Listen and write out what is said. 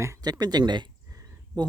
จักเป็นจั่งใด บ่